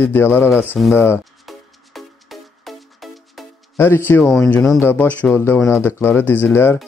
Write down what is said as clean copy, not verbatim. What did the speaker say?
iddialar arasında. Her iki oyuncunun da başrolde oynadıkları diziler.